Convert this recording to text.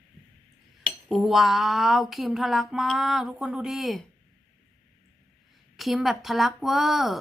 ว้าวครีมทะลักมาก ทุกคนดูดิ ครีมแบบทะลักเวอร์